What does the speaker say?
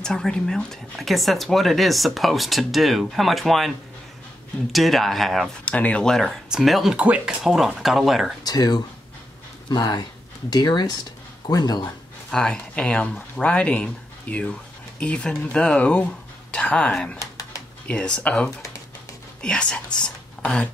It's already melting. I guess that's what it is supposed to do. How much wine did I have? I need a letter. It's melting quick. Hold on, I got a letter. To my dearest Gwendolyn, I am writing you even though time is of the essence. I